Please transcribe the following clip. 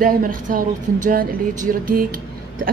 دائما اختاروا الفنجان اللي يجي رقيق.